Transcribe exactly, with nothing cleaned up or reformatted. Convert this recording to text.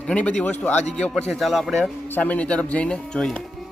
ઘણી બધી વસ્તુ આ જગ્યા ઉપર છે. ચાલો, આપણે સામેની તરફ જઈને જોઈએ.